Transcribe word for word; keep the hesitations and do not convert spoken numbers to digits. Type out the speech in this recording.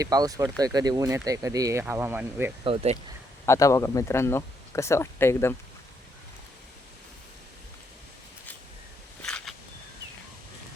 पाऊस पडतोय, कधी ऊन येतंय, कधी हवामान वेगळं होतंय. आता बघा मित्रांनो, कसं वाटतं एकदम.